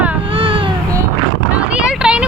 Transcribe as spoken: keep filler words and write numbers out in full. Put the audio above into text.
ನಾವು real train.